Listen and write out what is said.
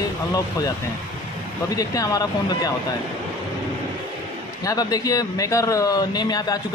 Unlock हो जाते हैं। तो अभी देखते हैं हमारा फ़ोन का क्या होता है। यहाँ पे आप देखिए मेकर नेम यहाँ पे आ चुका।